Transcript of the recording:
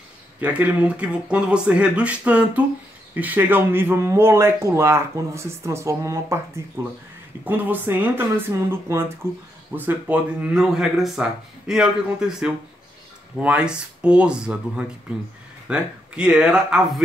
Que é aquele mundo que quando você reduz tanto e chega ao nível molecular, quando você se transforma numa partícula. E quando você entra nesse mundo quântico, você pode não regressar. E é o que aconteceu com a esposa do Hank Pym, né? Que era a